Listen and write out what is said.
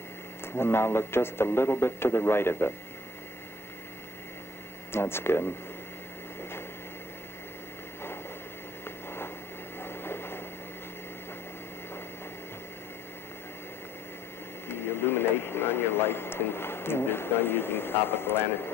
And now look just a little bit to the right of it. That's good. The illumination on your lights since you've begun using topical anesthesia.